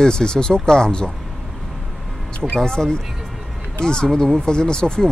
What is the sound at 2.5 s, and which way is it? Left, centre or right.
Speech, centre.